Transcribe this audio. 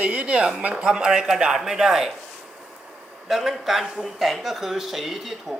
สีเนี่ยมันทำอะไรกระดาษไม่ได้ ดังนั้นการปรุงแต่งก็คือสีที่ถูก